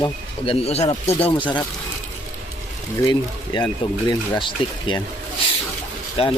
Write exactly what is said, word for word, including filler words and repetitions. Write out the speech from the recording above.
Masarap to daw, masarap. Green, yan, to green rustic, yan. Kano?